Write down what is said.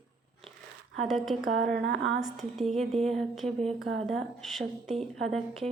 ಅದಕ್ಕೆ ಕಾರಣ ಆ ಸ್ಥಿತಿಗೆ ದೇಹಕ್ಕೆ ಬೇಕಾದ ಶಕ್ತಿ ಅದಕ್ಕೆ.